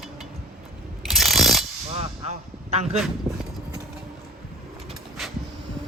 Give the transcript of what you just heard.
ก็เอาตั้งขึ้น